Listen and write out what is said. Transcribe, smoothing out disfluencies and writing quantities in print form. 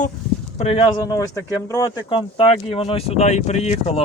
Прив'язано ось таким дротиком, так і воно сюди і приїхало.